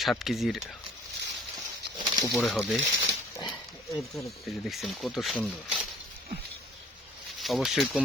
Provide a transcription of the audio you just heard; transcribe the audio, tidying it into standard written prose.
7 কেজির উপরে হবে। এই যে দেখছেন কত সুন্দর। অবশ্যই কম।